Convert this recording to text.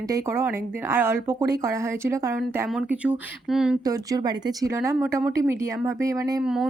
করো অনেক দিন। আর অল্প করেই করা হয়েছিল, কারণ তেমন কিছু তোড়জোড় বাড়িতে ছিল না, মোটামুটি মিডিয়ামভাবে মানে মন।